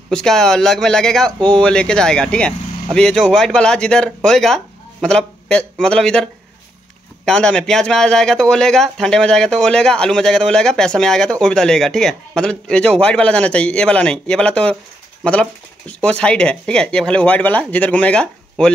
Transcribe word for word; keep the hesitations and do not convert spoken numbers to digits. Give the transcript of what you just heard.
उसका लग में लगेगा वो लेके जाएगा, ठीक है। अभी ये जो व्हाइट वाला जिधर होएगा, मतलब मतलब इधर कांदा में प्याज में आ जाएगा तो वो लेगा, ठंडे में जाएगा तो वो लेगा, आलू में जाएगा तो वो लेगा, पैसा में आएगा तो वो भी तो लेगा, ठीक है। मतलब ये जो व्हाइट वाला जाना चाहिए, ये वाला नहीं, ये वाला तो मतलब वो साइड है, ठीक है। ये खाली व्हाइट वाला जिधर घूमेगा वो।